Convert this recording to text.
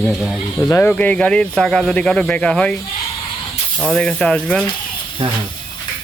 তো যাই হোক, এই গাড়ির চাকা যদি কারো বেঁকা হয় আমাদের কাছে আসবেন। হ্যাঁ হ্যাঁ।